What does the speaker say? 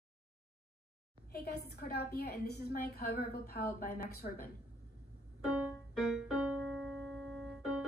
Hey guys, it's Cordapia, and this is my cover of Opal by Max Horban.